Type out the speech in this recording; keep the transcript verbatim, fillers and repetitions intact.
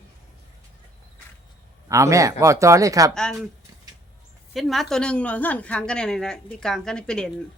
เอาแม่เว่าต่อเลยครับ อันเห็นหมาตัวหนึ่งเนาะเฮือนข้างกันนี่แหละที่กลางกันนี่ไปเล่น